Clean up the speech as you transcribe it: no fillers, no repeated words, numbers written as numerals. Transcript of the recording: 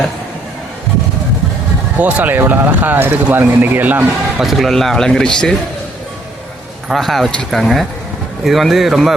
கோசாலை எவ்வளோ அழகாக இருக்குது பாருங்கள். இன்றைக்கி எல்லாம் பசுக்களெல்லாம் அலங்கரித்து அழகாக வச்சுருக்காங்க. இது வந்து ரொம்ப